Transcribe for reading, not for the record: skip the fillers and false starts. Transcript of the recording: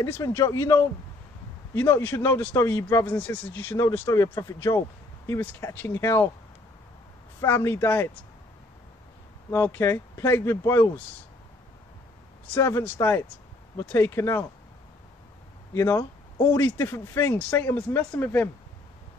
And this when Job, you should know the story, you brothers and sisters. You should know the story of Prophet Job. He was catching hell. Family died. Okay. Plagued with boils. Servants died. Were taken out. You know, all these different things. Satan was messing with him.